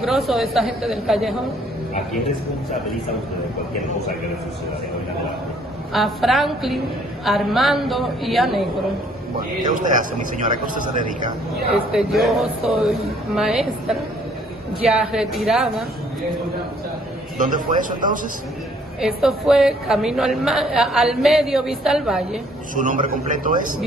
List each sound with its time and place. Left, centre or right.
0.0 s a woman's voice: centre
5.9 s a woman's voice: centre
9.7 s a man's voice: right
11.5 s a woman's voice: centre
17.4 s a man's voice: right
18.9 s a woman's voice: centre
22.8 s a man's voice: right